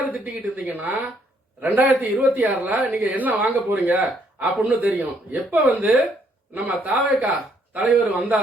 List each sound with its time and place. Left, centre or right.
0.1 s speech: right